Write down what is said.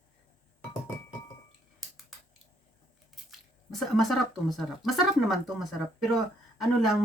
Masarap to, masarap. Masarap naman to, masarap. Pero ano lang,